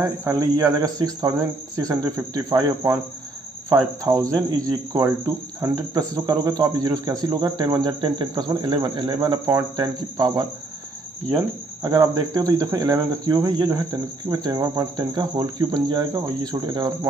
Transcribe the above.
है। फाइनली ये आ जाएगा 6655 upon 5000 is equal to 100 plus इसको करोगे तो आप जीरो कैंसिल होगा, 10 1 जा 10, 10 plus 1 11, 11 upon 10 की पावर n। अगर आप देखते हो तो ये देखो 11 का क्यूब है, ये जो है 10 का क्यूब है, 10 1 10 का होल क्यूब बन जाएगा और ये छोटे 11।